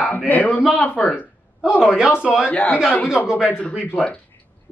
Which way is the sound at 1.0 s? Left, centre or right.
Centre.